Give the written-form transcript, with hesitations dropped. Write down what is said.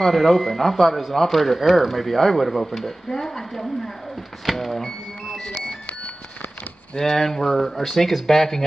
Caught it open. I thought it was an operator error. Maybe I would have opened it. That I don't know. So No idea. then our sink is backing